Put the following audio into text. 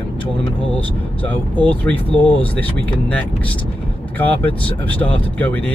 tournament halls. So all three floors this week and next. The carpets have started going in.